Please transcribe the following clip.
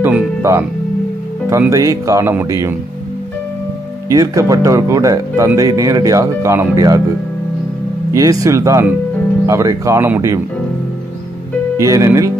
மட்டும்தான் தந்தையை காண முடியும். ஈர்க்கப்பட்டவர் கூட தந்தையை நேரடியாக காண முடியாது. இயேசுவில் தான் அவரை காண முடியும். ஏனெனில்